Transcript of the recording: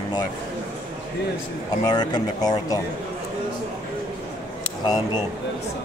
Knife. American Micarta handle.